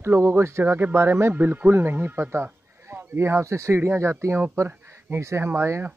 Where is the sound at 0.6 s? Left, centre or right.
Right.